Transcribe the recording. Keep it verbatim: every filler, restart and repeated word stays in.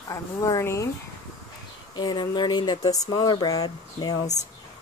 I'm learning, and I'm learning that the smaller brad nails